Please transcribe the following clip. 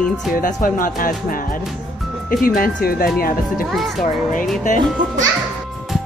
Mean to. That's why I'm not as mad. If you meant to, then yeah, that's a different story, right, Ethan?